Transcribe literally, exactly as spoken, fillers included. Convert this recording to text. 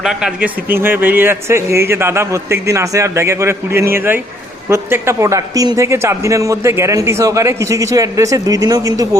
Product আজকে shipping হয়ে বেরিয়ে যাচ্ছে। এই যে দাদা প্রত্যেক দিন আসে আর ব্যাগে করে কুড়িয়ে নিয়ে যায়। প্রত্যেকটা প্রোডাক্ট তিন থেকে চার দিনের মধ্যে গ্যারান্টি সহকারে, কিছু কিছু অ্যাড্রেসে দুই দিনেও কিন্তু।